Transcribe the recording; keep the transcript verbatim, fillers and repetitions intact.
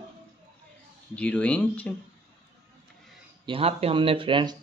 Zero inch. यहाँ पे हमने फ्रेंड्स।